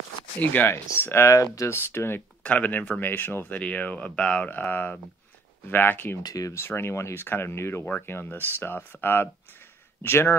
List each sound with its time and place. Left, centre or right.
0.4 s speech: left
1.7 s speech: left
2.4 s speech: centre
4.6 s speech: left
6.2 s speech: left
6.5 s speech: left